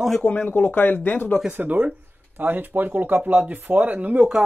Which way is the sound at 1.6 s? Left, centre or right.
Right.